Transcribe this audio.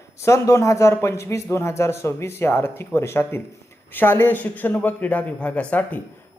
सन 2025-2026 या आर्थिक वर्षातील शालेय शिक्षण व क्रीडा विभागासाठी.